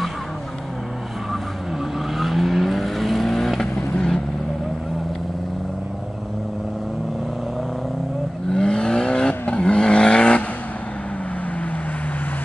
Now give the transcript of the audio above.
(no speech)